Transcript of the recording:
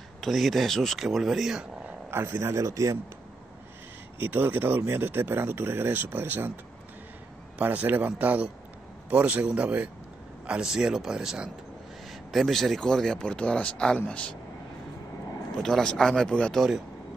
Tú dijiste, Jesús, que volvería al final de los tiempos. Y todo el que está durmiendo está esperando tu regreso, Padre Santo, para ser levantado por segunda vez al cielo, Padre Santo. Ten misericordia por todas las almas, por todas las almas del purgatorio.